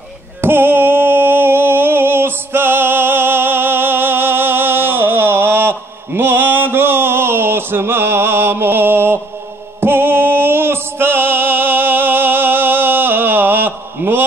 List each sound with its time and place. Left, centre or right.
0.4 s music: right